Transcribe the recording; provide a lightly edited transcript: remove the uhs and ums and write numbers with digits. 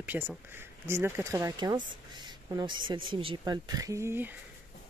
Pièces, hein. 19,95. On a aussi celle-ci, mais j'ai pas le prix.